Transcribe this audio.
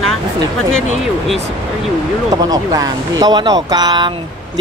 นะประเทศนี้อยู่เอเชียอยู่ยุโรป ตะวันออกกลางพี่ ตะวันออกกลาง